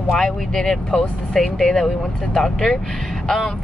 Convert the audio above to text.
Why we didn't post the same day that we went to the doctor.